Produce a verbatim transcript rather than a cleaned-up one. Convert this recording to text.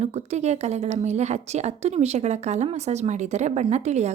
ಕುತ್ತಿಗೆಯ ಕಲೆಗಳ ಮೇಲೆ ಹಚ್ಚಿ ಹತ್ತು ನಿಮಿಷಗಳ ಕಾಲ ಮಸಾಜ್ ಮಾಡಿದರೆ ಬಣ್ಣ ತಿಳಿಯಾಗುತ್ತದೆ.